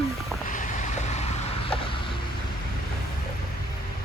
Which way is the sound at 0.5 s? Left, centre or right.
Left.